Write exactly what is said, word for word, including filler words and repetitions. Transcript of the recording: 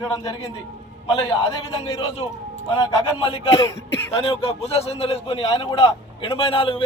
జరిగింది. మళ్ళీ అదే విధంగా ఈరోజు మన గగన్ మలిక్ గారు తన యొక్క భుజ సందలేసుకొని ఆయన కూడా ఎనభై నాలుగు.